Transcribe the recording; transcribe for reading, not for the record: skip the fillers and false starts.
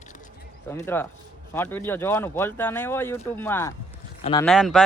તો મિત્રો, short video જોવાનું ભૂલતા નહીં હોય યુટ્યુબમાં. અને નયનભાઈ.